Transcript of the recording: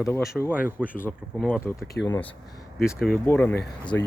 До вашої уваги хочу запропонувати отакі у нас дискові борони.